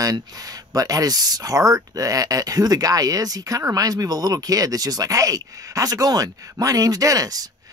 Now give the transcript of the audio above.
But at his heart, at who the guy is, he kind of reminds me of a little kid that's just like, hey, how's it going? My name's Dennis.